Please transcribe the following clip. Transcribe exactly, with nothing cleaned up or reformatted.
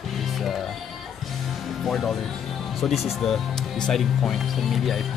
It's uh, four dollars. So this is the deciding point. So maybe I.